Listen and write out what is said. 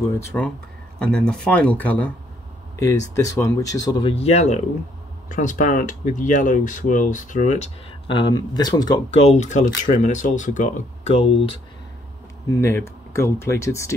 Words wrong. And then the final colour is this one, which is sort of a yellow, transparent with yellow swirls through it. This one's got gold coloured trim, and it's also got a gold nib, gold plated steel.